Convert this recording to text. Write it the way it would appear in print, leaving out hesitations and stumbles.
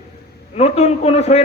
নতুন কোন।